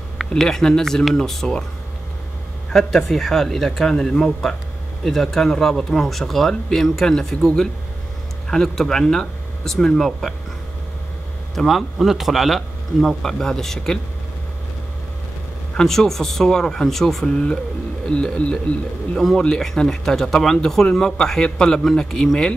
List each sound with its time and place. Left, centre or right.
0.4 s speech: centre
2.7 s speech: centre
11.5 s speech: centre
15.8 s speech: centre